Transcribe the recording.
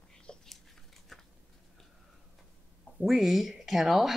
We can all